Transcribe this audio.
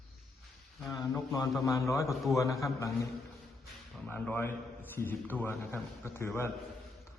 นกนอนประมาณ100กว่าตัวนะครับ หลังนี้ ประมาณ140ตัวนะครับ ก็ถือว่า